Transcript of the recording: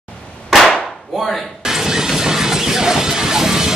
Warning.